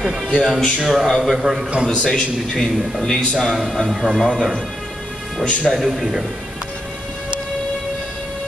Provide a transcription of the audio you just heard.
Yeah, I'm sure I overheard a conversation between Lisa and her mother. What should I do, Peter?